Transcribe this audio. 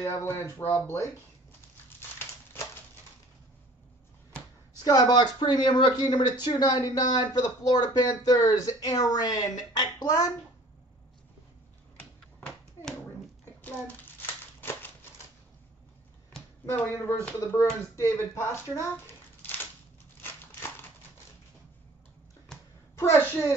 Avalanche, Rob Blake. Skybox Premium Rookie number to 299 for the Florida Panthers, Aaron Ekblad. Aaron Ekblad. Metal Universe for the Bruins, David Pastrnak. Precious.